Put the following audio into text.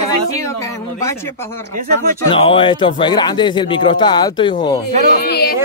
No, esto fue grande, si el micro está alto, hijo.